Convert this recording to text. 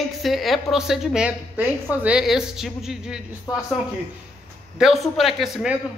Que ser, é procedimento, tem que fazer esse tipo de situação aqui. Deu superaquecimento,